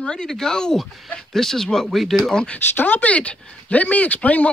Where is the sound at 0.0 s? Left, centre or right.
Centre.